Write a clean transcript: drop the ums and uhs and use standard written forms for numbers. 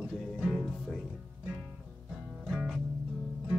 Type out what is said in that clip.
Fame.